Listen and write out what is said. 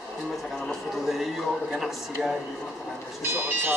In mataqaana la fududeeyo ganacsiga iyo mataqaana isku socodka.